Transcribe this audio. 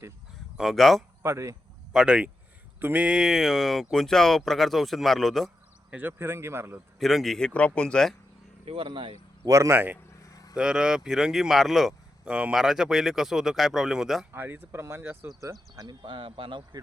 गाव? पाडळी. पाडळी. तुम्ही कोणत्या प्रकारचं औषध मारलं होतं? ह्याच्यावर फिरंगी मारलं होतं. फिरंगी. हे क्रॉप कोणचं आहे? हे वरण आहे. वरण आहे. तर फिरंगी मारलं, मारायच्या पहिले कसं होतं, काय प्रॉब्लेम होता? आळीचं प्रमाण जास्त होतं आणि पानावर कीड.